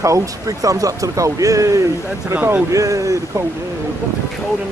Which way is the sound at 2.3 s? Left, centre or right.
Right.